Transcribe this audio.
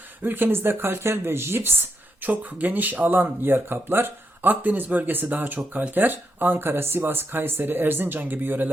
Ülkemizde kalker ve jips çok geniş alan yer kaplar. Akdeniz bölgesi daha çok kalker. Ankara, Sivas, Kayseri, Erzincan gibi yöreler.